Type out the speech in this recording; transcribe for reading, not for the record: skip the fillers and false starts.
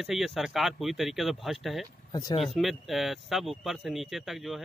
से ये सरकार पूरी तरीके से भ्रष्ट है। अच्छा। इसमें सब ऊपर से नीचे तक जो है।